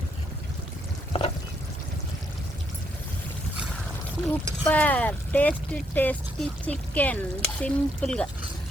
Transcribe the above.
Super tasty tasty chicken సింపుల్గా.